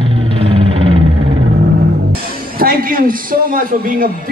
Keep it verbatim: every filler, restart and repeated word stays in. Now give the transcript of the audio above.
Thank you so much for being a